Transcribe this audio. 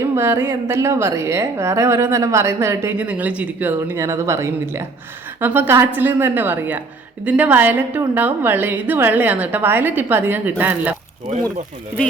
വേറെ എന്തെല്ലോ പറയുവേ, വേറെ ഓരോന്നെല്ലാം പറയുന്നത് കേട്ട് കഴിഞ്ഞാൽ നിങ്ങൾ ചിരിക്കും, അതുകൊണ്ട് ഞാനത് പറയുന്നില്ല. അപ്പം കാച്ചിലെന്ന് തന്നെ പറയുക. ഇതിന്റെ വയലറ്റും ഉണ്ടാവും വെള്ളയും. ഇത് വെള്ളയാണ് കേട്ടോ, വയലറ്റ് ഇപ്പം അധികം കിട്ടാനില്ല. ഇത്.